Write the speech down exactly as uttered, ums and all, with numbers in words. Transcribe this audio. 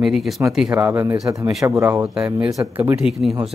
मेरी किस्मत ही ख़राब है, मेरे साथ हमेशा बुरा होता है, मेरे साथ कभी ठीक नहीं हो।